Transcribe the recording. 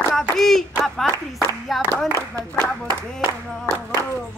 Já vi a Patrícia, a Vanessa, mas pra você eu não vou.